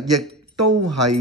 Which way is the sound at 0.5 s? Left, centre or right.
Right.